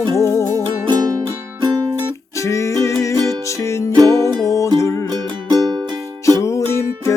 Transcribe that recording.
영혼, 지친 영혼을 주님께.